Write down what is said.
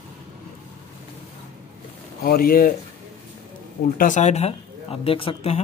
और ये उल्टा साइड है, आप देख सकते हैं।